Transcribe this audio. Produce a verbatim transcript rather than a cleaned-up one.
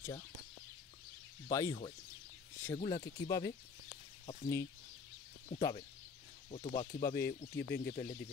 By হয় সেগুলাকে কিভাবে আপনি উঠাবেন অথবা কিভাবে উঠিয়ে ভেঙে ফেলে দিবেন।